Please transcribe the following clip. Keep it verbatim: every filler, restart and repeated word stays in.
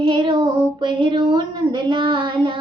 પહેરો પહેરો નંદલાલા.